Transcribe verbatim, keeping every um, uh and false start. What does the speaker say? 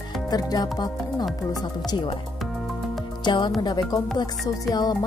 terdapat enam puluh satu jiwa. Jalan Mendapai Kompleks Sosial.